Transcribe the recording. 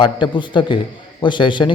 पाठ्यपुस्तके व शैक्षणिक.